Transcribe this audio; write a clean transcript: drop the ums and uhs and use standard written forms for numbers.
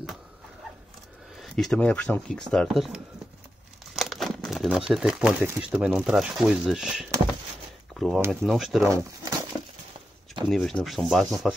Isto também é a versão Kickstarter. Eu não sei até que ponto é que isto também não traz coisas que provavelmente não estarão disponíveis na versão base, não faço.